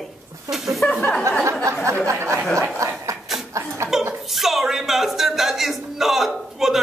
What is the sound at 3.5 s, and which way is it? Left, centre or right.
Speech, right.